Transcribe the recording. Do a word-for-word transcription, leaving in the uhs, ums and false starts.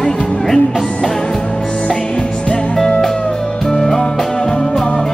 When the sun sinks down over the water.